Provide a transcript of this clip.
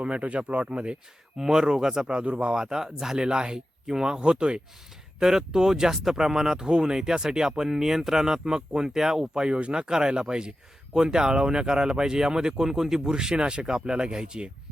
टोमॅटोच्या प्लॉटमध्ये मर रोगाचा प्रादुर्भाव आता झालेला आहे किंवा होतोय, तर तो जास्त प्रमाणात होऊ नये त्यासाठी आपण नियंत्रणात्मक कोणत्या उपाययोजना करायला पाहिजे, कोणत्या आळवण्या करायला पाहिजे, यामध्ये कोणकोणती बुरशीनाशकं आपल्याला घ्यायची आहे.